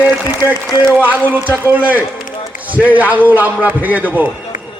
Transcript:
দিকে কেউ আঙুল উঁচা করলে সেই আঙুল আমরা ভেঙে দেব।